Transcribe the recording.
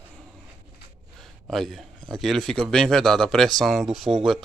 Aí, aqui ele fica bem vedado, a pressão do fogo é